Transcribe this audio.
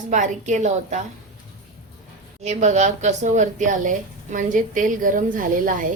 बारीक केला होता. हे बघा कसं वरती आलंय, म्हणजे तेल गरम झालेलं आहे.